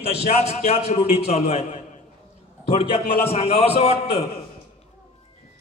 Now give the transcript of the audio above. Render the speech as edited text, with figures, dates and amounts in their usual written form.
तशाच त्याच रूढी चालू आहेत. थोडक्यात मला सांगावं असं वाटतं.